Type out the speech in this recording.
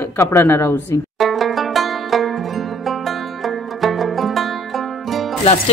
کپړه نه راوځي. پلاستیک.